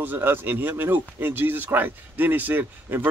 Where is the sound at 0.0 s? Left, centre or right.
Right.